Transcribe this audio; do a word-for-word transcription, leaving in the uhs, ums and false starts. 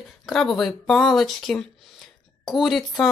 Крабовые палочки, курица.